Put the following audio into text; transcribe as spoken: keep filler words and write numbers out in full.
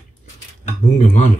Bunga man.